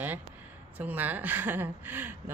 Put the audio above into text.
정말.